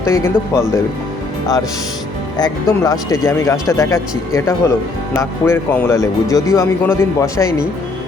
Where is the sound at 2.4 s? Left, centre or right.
Centre.